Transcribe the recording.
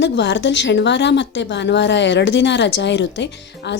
ನನಗೆ ವಾರದಲ್ಲಿ ಶನಿವಾರ ಮತ್ತು ಭಾನುವಾರ 2 ದಿನ ರಜಾ ಇರುತ್ತೆ.